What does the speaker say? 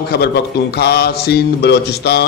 Khyber Pakhtunkhwa, Sindh, Balochistan.